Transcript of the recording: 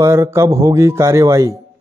पर कब होगी कार्रवाई?